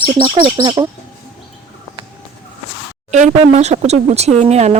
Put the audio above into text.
Skip না করে দেখতে থাকো। এরপর মা সব কিছু গুছিয়ে এনে রান্না।